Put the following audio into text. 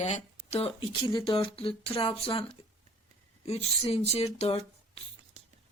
İkili dörtlü trabzan, 3 zincir, 4.